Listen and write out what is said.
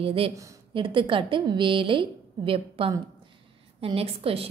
எடுத்துக்காட்டு வேலை, வெப்பம். Next question.